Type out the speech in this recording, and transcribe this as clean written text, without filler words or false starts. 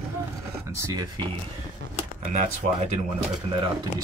And see if he, and that's why I didn't want to open that up. Did you